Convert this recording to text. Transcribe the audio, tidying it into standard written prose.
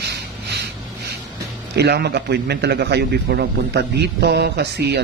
Kailangan mag-appointment talaga kayo before magpunta dito kasi.